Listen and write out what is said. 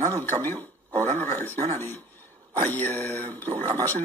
En cambio, ahora no reaccionan y hay programas en